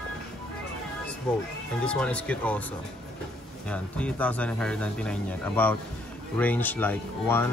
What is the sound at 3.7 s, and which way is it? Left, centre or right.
Speech, centre.